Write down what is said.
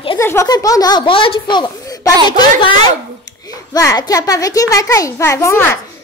Jokenpô não, bola de fogo. Pra ver quem vai. Vai, que é pra ver quem vai cair. Vai, vamos lá.